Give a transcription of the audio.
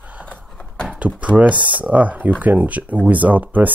To press, you can without pressing.